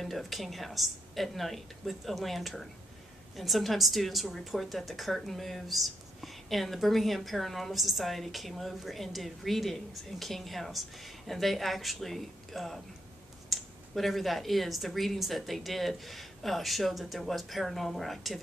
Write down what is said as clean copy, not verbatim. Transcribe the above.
Window of King House at night with a lantern. And sometimes students will report that the curtain moves. And the Birmingham Paranormal Society came over and did readings in King House. And they actually, whatever that is, the readings that they did showed that there was paranormal activity.